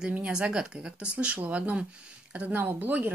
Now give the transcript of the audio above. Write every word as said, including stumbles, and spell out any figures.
Для меня загадкой. Я как-то слышала в одном, от одного блогера.